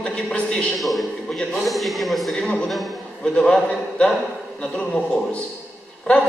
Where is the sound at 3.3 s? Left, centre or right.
Centre.